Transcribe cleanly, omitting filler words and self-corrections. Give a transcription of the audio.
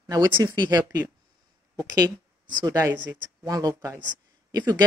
Na wetin fit help you. Okay, so that is it. One love, guys. If you get